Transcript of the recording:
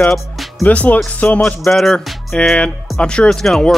Up. This looks so much better, and I'm sure it's gonna work.